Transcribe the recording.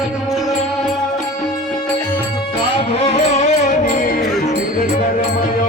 साधोनी.